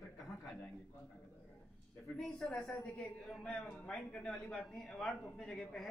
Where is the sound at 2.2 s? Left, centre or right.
Centre.